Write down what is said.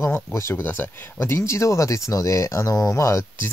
画もご視聴ください。まあ、臨時動画ですので、まあ、事